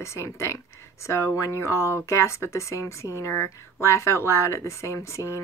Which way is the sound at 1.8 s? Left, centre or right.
Right.